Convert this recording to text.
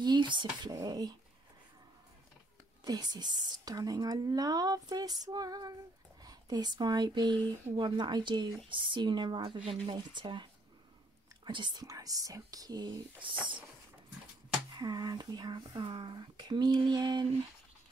Beautifully. This is stunning. I love this one. This might be one that I do sooner rather than later. I just think that's so cute. And we have our chameleon.